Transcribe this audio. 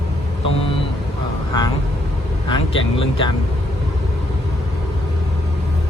ตรง หางแก่งเลิงจาน